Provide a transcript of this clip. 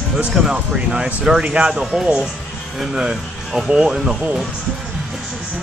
Those come out pretty nice. It already had the hole in the hole in the hole.